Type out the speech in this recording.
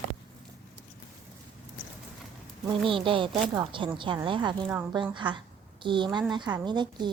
มื้อนี้ได้แต่ดอกแข็งๆเลยค่ะ พี่น้องเบิ่งค่ะ กีมันนะคะมีแต่กี